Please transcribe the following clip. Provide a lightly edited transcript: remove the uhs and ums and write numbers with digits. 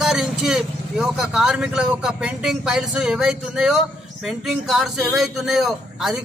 సహకరించి ఈ యొక్క కార్మికుల యొక్క పెయింటింగ్ ఫైల్స్ ఏవైతున్నాయో, పెయింటింగ్ కార్డ్స్ ఏవైతున్నాయో అది.